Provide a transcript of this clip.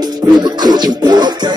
In the country, boy.